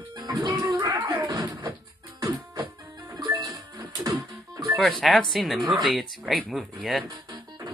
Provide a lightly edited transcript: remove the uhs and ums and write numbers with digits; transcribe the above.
Of course, I have seen the movie. It's a great movie, yeah.